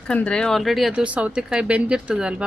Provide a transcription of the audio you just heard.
ಯಾಕಂದರೆ ಆಲ್ರೆಡಿ ಅದು ಸೌತೆಕಾಯಿ ಬೆಂದಿರ್ತದಲ್ವ.